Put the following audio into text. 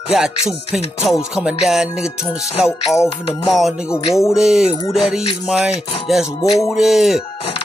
Got two pink toes coming down, nigga, turn the snow off in the mall, nigga. Whoa there, who that is, man? That's whoa there.